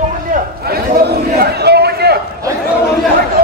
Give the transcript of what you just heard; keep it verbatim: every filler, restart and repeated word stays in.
ኣይትኸውን እያ።